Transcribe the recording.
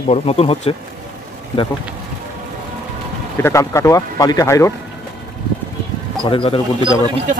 বড় নতুন হচ্ছে, দেখো এটা কাটোয়া পালিটা হাই রোড। খড়ের গাদার উপর দিয়ে যাবো এখন।